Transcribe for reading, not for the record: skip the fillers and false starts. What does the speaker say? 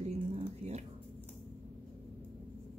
Длинную вверх.